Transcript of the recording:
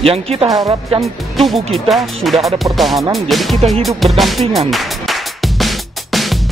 Yang kita harapkan tubuh kita sudah ada pertahanan, jadi kita hidup berdampingan.